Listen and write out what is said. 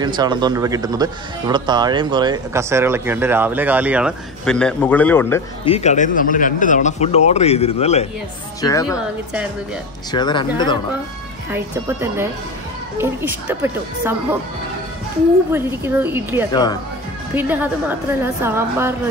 ആണെന്ന് തോന്നുന്നു ഇവിടെ കിട്ടുന്നത്. ഇവിടെ താഴെയും കുറേ കസേരകളൊക്കെ ഉണ്ട്. രാവിലെ കാലിയാണ്, പിന്നെ മുകളിലും ഉണ്ട്. ഈ കടയിൽ നിന്ന് നമ്മൾ 2 തവണ ഫുഡ് ഓർഡർ ചെയ്തിരുന്നു അല്ലേ? ശ്വേത വാങ്ങിച്ചായിരുന്നു ഞാൻ. ശ്വേത 2 തവണ കഴിച്ചപ്പോ തന്നെ എനിക്കിഷ്ടപ്പെട്ടു. സംഭവം പൂ പോലിരിക്കുന്ന ഇഡ്ഡലിയൊക്കെ. പിന്നെ അത് മാത്രമല്ല സാമ്പാറിന്.